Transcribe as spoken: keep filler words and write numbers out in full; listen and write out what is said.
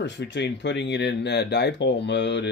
Difference between putting it in uh, dipole mode.